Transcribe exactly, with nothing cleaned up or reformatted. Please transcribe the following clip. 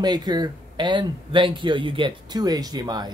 Maker and Vankyo, you get two H D M I.